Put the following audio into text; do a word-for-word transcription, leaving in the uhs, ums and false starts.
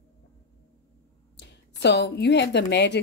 So you have the magic.